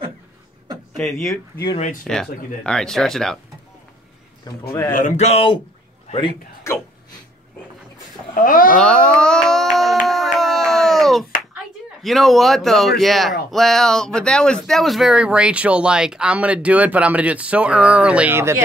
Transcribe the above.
Okay, you and Rach stretch like you did. All right, stretch it out. Come pull that. Let him go. Ready? Go. Oh! I didn't. You know what though? Yeah. Well, but that was very Rachel. Like, I'm gonna do it, but I'm gonna do it so early that.